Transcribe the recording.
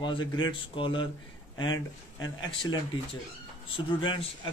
Was a great scholar and an excellent teacher. Students.